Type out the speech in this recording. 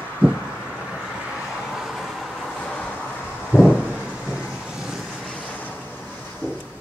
(no speech)